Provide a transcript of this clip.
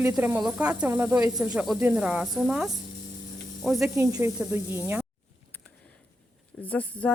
Літри молока, це вона доїться вже один раз у нас. Ось закінчується доїння. За